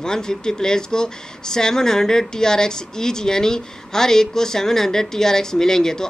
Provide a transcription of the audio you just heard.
150 players को 700 TRX each, यानी हर एक को 700 TRX मिलेंगे। तो।